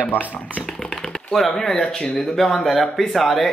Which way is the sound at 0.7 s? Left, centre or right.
Centre.